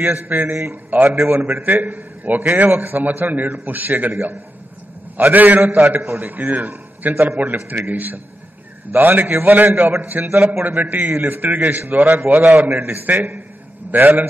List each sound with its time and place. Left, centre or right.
0.0 s a man's voice: right
12.3 s a man's voice: right
12.6 s a man's voice: right